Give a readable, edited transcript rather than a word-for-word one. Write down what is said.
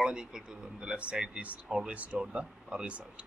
Colon equal to on the left side is always store the result.